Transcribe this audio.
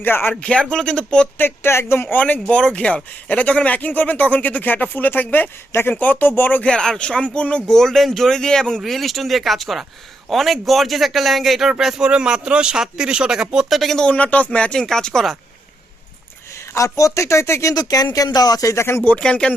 আর ঘেয়ারগুলো কিন্তু প্রত্যেকটা একদম অনেক বড় ঘেয়ার। এটা যখন ম্যাকিং করবেন তখন কিন্তু ঘেয়ারটা ফুলে থাকবে। দেখেন কত বড় ঘেয়ার, আর সম্পূর্ণ গোল্ডেন জরি দিয়ে এবং রিয়েল স্টোন দিয়ে কাজ করা। অনেক গর্জিয়াস একটা লেহেঙ্গা। এটার প্রাইস পড়বে মাত্র 3700 টাকা। প্রত্যেকটা কিন্তু ওড়না টপ ম্যাচিং কাজ করা, আর প্রত্যেকটাতে কিন্তু can can দেওয়া আছে। এই দেখেন boat can can.